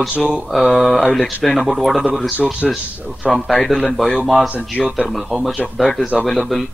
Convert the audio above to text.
Also, I will explain about what are the resources from tidal and biomass and geothermal, how much of that is available.